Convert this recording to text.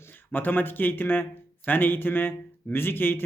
Matematik eğitimi, fen eğitimi, müzik eğitimi.